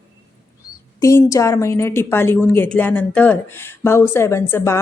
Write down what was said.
3-4 महिने टिपा लिहून घेतल्यानंतर भाऊसाहेबांचं बाळ.